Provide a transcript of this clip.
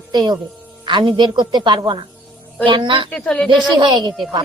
করতেই হবে, আমি বের করতে পারবো না, কেননা বেশি হয়ে গেছে।